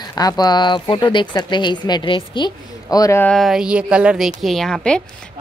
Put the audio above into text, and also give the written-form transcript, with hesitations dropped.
आप फोटो देख सकते हैं इसमें ड्रेस की। और ये कलर देखिए यहाँ पे।